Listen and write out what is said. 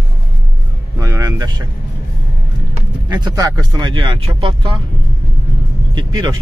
Nagyon rendesek. Egyszer találkoztam egy olyan csapattal, akik piros.